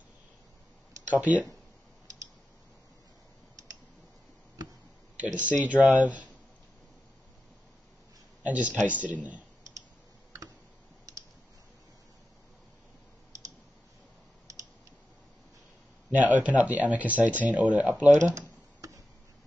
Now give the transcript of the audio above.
Copy it, go to C drive, and just paste it in there. Now open up the Amiqus 18 Auto Uploader.